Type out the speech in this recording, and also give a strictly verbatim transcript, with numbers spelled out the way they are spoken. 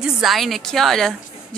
Design aqui, olha.